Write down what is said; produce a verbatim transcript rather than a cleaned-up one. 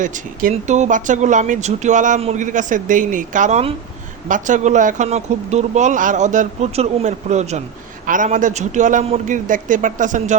কিন্তু বাচ্চাগুলো আমি ঝুটিওয়ালা মুরগির কাছে দেইনি, কারণ বাচ্চাগুলো এখনও খুব দুর্বল আর ওদের প্রচুর উমের প্রয়োজন। আর আমাদের ঝুটিওয়ালা মুরগির দেখতে পারতেছেন।